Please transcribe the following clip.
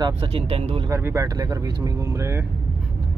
आप सचिन तेंदुलकर भी बैट लेकर बीच में घूम रहे हैं।